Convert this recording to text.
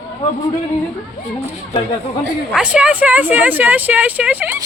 আসো আসো আসো আসো আসো আসো আসো।